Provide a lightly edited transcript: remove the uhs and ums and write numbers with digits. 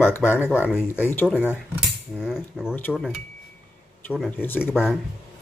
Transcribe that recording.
Mở cái báng này các bạn mình ấy chốt này ra. Đấy, nó có cái chốt này. Chốt này thế giữ cái báng.